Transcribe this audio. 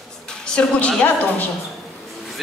Сергучи, я о том же.